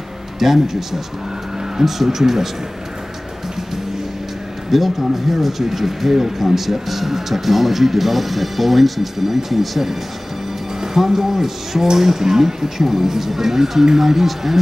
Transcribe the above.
damage assessment, and search and rescue. Built on a heritage of HALE concepts and technology developed at Boeing since the 1970s, Condor is soaring to meet the challenges of the 1990s and